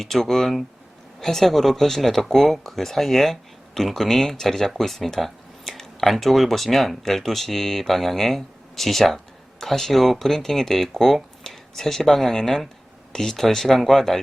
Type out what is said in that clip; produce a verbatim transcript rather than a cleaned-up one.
이쪽은 회색으로 표시를 해뒀고 그 사이에 눈금이 자리 잡고 있습니다. 안쪽을 보시면 열두 시 방향에 지샥, 카시오 프린팅이 되어 있고 세 시 방향에는 디지털 시간과 날